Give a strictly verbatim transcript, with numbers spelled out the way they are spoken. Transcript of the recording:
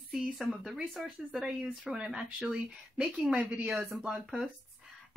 See some of the resources that I use for when I'm actually making my videos and blog posts.